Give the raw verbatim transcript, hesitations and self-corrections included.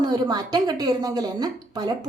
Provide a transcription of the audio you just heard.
ഒരു മാറ്റം കിട്ടിയിരുന്നെങ്കിൽ എന്ന് പലപ്പോഴും.